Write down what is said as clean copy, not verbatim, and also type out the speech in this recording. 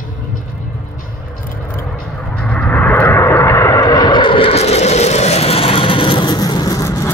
(no speech)